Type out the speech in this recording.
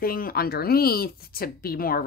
thing underneath to be more